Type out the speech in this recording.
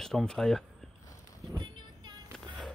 On fire.